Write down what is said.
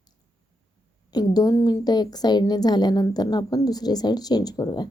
एक 2 मिनटं एक साईडने झाल्यानंतर ना आपण दुसरी साईड चेंज करूया.